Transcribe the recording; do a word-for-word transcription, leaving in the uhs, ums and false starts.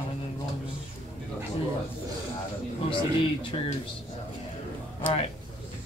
And then one O C D triggers. All right.